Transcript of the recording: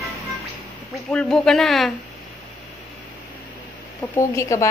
Pupulbo ka na ah. Papugi ka ba?